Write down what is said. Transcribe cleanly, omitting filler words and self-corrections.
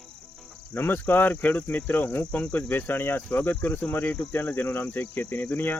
નમસ્કાર ખેડૂત મિત્ર, હું પંકજ ભેસાણીયા સ્વાગત કરું છું મારી યુટ્યુબ ચેનલ, જેનું નામ છે ખેતીની દુનિયા.